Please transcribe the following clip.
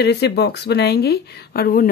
तरह से बॉक्स बनाएंगे और वो।